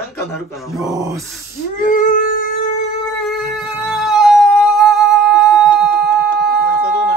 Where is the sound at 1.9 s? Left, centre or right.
Left.